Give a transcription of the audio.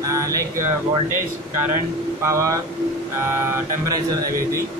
Like voltage, current, power, temperature, everything.